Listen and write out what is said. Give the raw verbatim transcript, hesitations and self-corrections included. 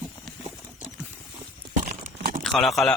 เข้าแล้วเข้าแล้ว